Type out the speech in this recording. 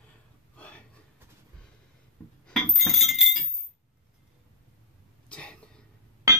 5, 10.